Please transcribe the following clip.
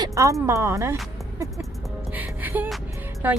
Ob mos na.